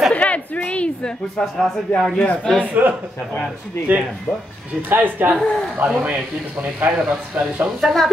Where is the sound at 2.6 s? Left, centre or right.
Right.